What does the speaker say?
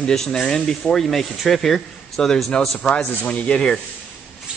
Condition they're in before you make your trip here, so there's no surprises when you get here.